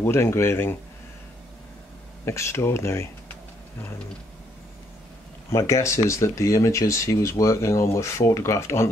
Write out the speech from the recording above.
Wood engraving, extraordinary. My guess is that the images he was working on were photographed onto